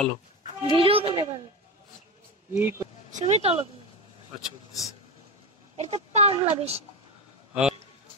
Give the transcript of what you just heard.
ভালো। ভিডিও করতে পারো। ছবি তোলো। আচ্ছা। এটা পাগলা বেশি। হ্যাঁ।